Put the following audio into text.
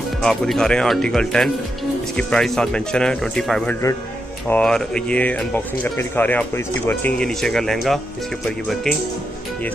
आपको दिखा रहे हैं आर्टिकल 10, इसकी प्राइस साथ मेंशन है 2500। और ये अनबॉक्सिंग करके दिखा रहे हैं आपको इसकी वर्किंग। ये नीचे का लहंगा, इसके ऊपर की वर्किंग, ये।